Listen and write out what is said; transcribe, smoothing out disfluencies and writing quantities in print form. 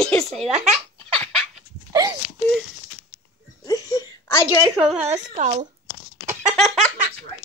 You see that? I drew from her skull.